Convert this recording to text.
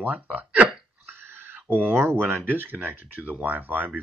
Wi-Fi. Or when I disconnected to the Wi-Fi.